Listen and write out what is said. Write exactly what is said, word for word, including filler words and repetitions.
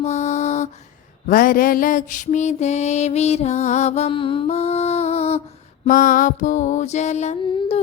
వరలక్ష్మీదేవి రావమ్మ, మా పూజలందు.